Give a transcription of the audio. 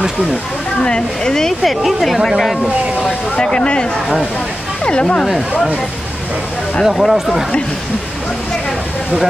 Με σπίνερ. Ναι, ήθελα να κάνει. Θα έκανες; Άνετα. Έλα, πάμε. Ναι, άνετα. Δεν θα χωράω στο.